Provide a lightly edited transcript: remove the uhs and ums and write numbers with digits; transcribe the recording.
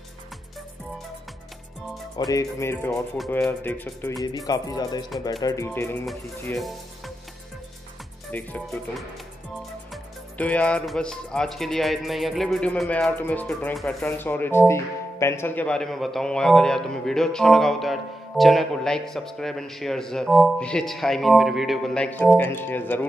और एक मेरे पे और फोटो है यार, देख सकते हो, ये भी काफ़ी ज़्यादा इसने बेटर डिटेलिंग में खींची है, देख सकते हो तुम। तो यार बस आज के लिए इतना ही। अगले वीडियो में मैं यार तुम्हें इसके ड्राइंग पैटर्न्स और इसकी पेंसिल के बारे में बताऊंगा। अगर यार तुम्हें वीडियो अच्छा लगा हो तो यार चैनल को like, subscribe and share, मेरे वीडियो को like, subscribe and share ज़रूर।